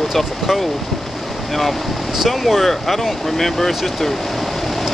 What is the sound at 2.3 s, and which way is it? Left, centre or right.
Speech, centre.